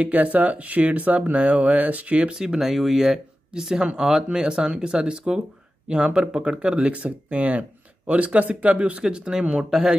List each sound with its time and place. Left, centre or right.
0.0 s speech: right
2.3 s speech: centre; by 9.0 s right
9.0 s speech: centre